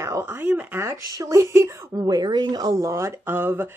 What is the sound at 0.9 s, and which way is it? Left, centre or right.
Speech, right.